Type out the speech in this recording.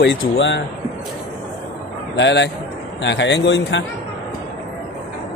为主啊。来来，啊，凯燕过去看。